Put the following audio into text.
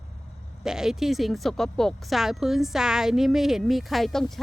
แต่ไอ้ที่สิ่งสกปรกทรายพื้นทรายนี่ไม่เห็นมีใครต้องใช้